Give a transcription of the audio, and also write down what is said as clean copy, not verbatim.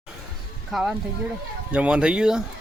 ખાવાનું થઈ ગયું. જમવાનું થઈ ગયું?